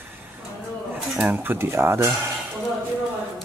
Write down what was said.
And put the other.